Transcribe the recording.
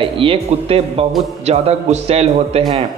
ये कुत्ते बहुत ज़्यादा गुस्सैल होते हैं।